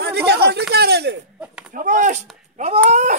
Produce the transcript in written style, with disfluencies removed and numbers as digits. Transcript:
शाबाश शाबाश।